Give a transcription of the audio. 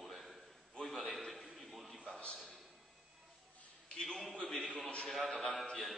Voi valete più di molti passeri. Chi dunque vi riconoscerà davanti agli